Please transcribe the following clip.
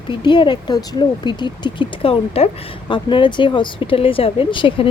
OPD, আর একটা হচ্ছিল ওপিডির ticket counter. আপনারা যে হসপিটালে যাবেন সেখানে।